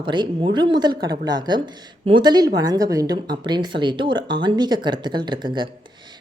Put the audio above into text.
அவரை முழு முதல் கடவுளாக முதலில் வணங்க வேண்டும் அப்படின்னு சொல்லிட்டு ஒரு ஆன்மீக கருத்துக்கள் இருக்குங்க.